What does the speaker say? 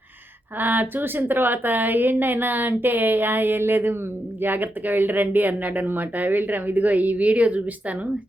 చూసిన తర్వాత ఏంటైనా అంటే, ఏం లేదు జాగ్రత్తగా వెళ్ళిరండి అన్నాడు అనమాట. వెళ్ళిరా, ఇదిగో ఈ వీడియో చూపిస్తాను.